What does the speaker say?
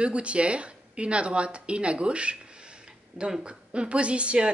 Deux gouttières, une à droite et une à gauche. Donc on positionne.